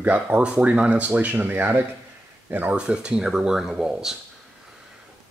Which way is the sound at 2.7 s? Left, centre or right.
Centre.